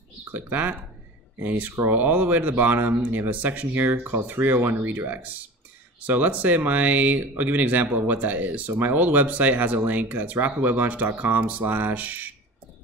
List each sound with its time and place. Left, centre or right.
0.3 s speech: right